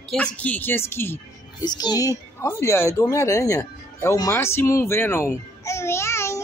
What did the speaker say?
Quem é esse aqui? Quem é esse aqui? Esse aqui, olha, é do Homem-Aranha. É o Maximum Venom. Homem-Aranha.